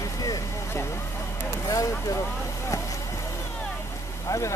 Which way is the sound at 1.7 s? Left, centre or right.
Left.